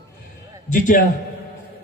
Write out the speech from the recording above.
जिच्या.